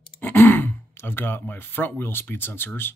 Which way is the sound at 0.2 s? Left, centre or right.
Left.